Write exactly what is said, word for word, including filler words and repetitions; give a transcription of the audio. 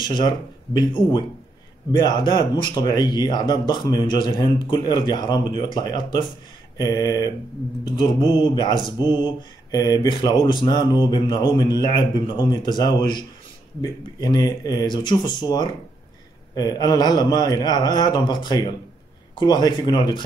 الشجر بالقوة بأعداد مش طبيعية، أعداد ضخمة من جوز الهند. كل قرد يا حرام بده يطلع يقطف، آه، بيضربوه، بيعذبوه، آه، بيخلعوا له أسنانه، بيمنعوه من اللعب، بيمنعوه من التزاوج. يعني آه، إذا بتشوف الصور، أنا لهلا ما يعني قاعد قاعد عم بتخيل، كل واحد هيك فيكم يقعد يتخيل.